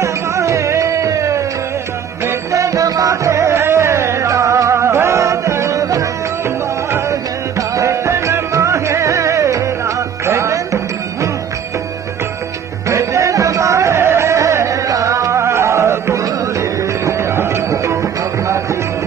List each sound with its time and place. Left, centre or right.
0.0 s music: right
3.3 s music: right
12.8 s music: right